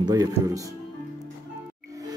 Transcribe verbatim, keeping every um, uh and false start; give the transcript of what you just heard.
Da yapıyoruz.